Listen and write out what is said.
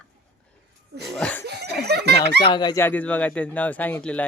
नाव सांगायच्या आधीच बघा, त्यांनी नाव सांगितलेलं आहे.